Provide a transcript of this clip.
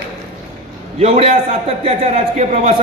एवढ्या सातत्याच्या राजकीय प्रवासात.